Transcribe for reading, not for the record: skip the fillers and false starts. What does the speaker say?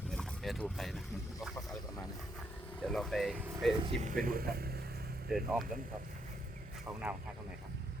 เหมือนกาแฟทั่วไปนะมันก็อะไรประมาณนี้ เดี๋ยวเราไปชิมไปดูครับ เดินอ้อมกันครับ เข้าน้ำข้างตรงไหนครับ